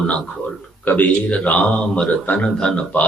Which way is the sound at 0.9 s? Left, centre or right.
Left.